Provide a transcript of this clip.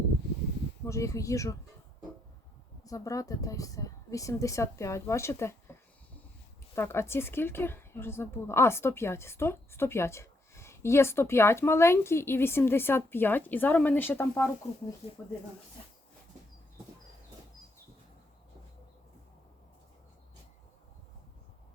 Може, їх в їжу забрати та й все. 85, бачите? Так, а ці скільки? Я вже забула. А, 105. 100? 105. Є 105 маленький і 85. І зараз у мене ще там пару крупних є, подивимося.